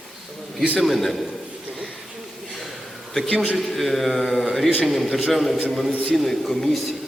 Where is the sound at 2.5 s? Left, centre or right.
Centre.